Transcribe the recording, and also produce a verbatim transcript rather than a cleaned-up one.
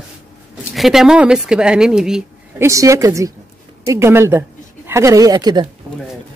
ختامها مسك بقى هننهي بيه. إيه الشياكه دي؟ إيه الجمال ده؟ حاجة رقيقه كده.